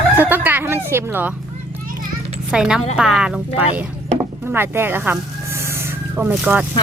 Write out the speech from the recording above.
เธอต้องการให้มันเค็มเหรอ ใส่น้ำปลาลงไป น้ำลายแตกอะค่ะ โอ้ my god.